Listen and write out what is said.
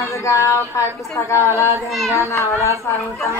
गाव काय पुस्तकावाला झेंगा नावाला सांगता.